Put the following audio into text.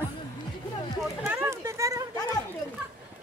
따라오면 돼, 따라오면 돼.